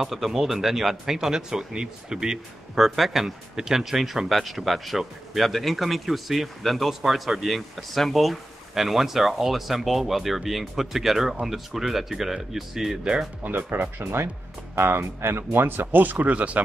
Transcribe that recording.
Out of the mold, and then you add paint on it, so it needs to be perfect, and it can change from batch to batch. So we have the incoming QC, then those parts are being assembled, and once they're all assembled, well, they're being put together on the scooter that you see there on the production line. And once the whole scooter is assembled,